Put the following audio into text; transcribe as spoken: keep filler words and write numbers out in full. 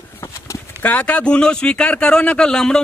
કાકા, ગુનો સ્વીકાર કરો ને કે લમડો.